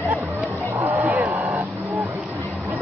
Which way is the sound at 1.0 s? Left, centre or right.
Right.